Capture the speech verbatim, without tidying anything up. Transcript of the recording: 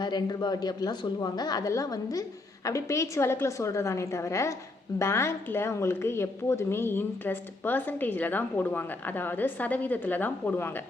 ரெண்டு ரூபா வட்டி அப்படிலாம் சொல்லுவாங்க. அதெல்லாம் வந்து அப்படியே பேச்சு வழக்கில் சொல்கிறதானே தவிர பேங்க்கில் உங்களுக்கு எப்போதுமே இன்ட்ரெஸ்ட் பர்சன்டேஜில் தான் போடுவாங்க, அதாவது சதவீதத்தில் தான் போடுவாங்க.